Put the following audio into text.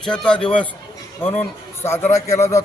स्वच्छता दिवस म्हणून साजरा केला जातो.